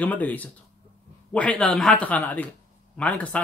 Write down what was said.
Igama dhegaysato. Waxay dhahdaa, "Maxaa taqaana adiga?" Maalin kasta.